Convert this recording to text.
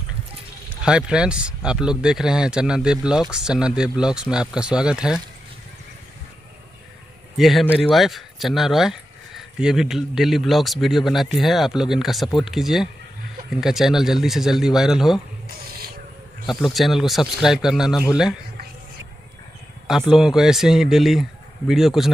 Hi friends, आप लोग देख रहे हैं चन्ना देव ब्लॉग्स। चन्ना देव ब्लॉग्स में आपका स्वागत है। ये है मेरी वाइफ चन्ना रॉय, ये भी daily blogs video बनाती है। आप लोग इनका सपोर्ट कीजिए, इनका चैनल जल्दी से जल्दी वायरल हो। आप लोग चैनल को सब्सक्राइब करना ना भूलें। आप लोगों को ऐसे ही डेली वीडियो कुछ।